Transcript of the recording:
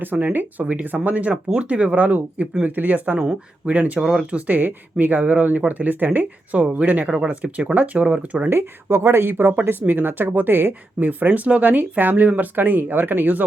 ఉన్నాయండి. సో వీటికి సంబంధించిన పూర్తి వివరాలు ఇప్పుడు మీకు తెలియజేస్తాను. వీడియోని చివరి వరకు చూస్తే మీకు ఆ వివరాలన్నీ కూడా తెలుస్తాయండి. సో వీడియోని ఎక్కడ కూడా స్కిప్ చేయకుండా చివరి వరకు చూడండి. ఒకవేళ ఈ ప్రాపర్టీస్ మీకు నచ్చకపోతే మీ ఫ్రెండ్స్లో కానీ ఫ్యామిలీ మెంబర్స్ కానీ ఎవరికైనా యూజ్.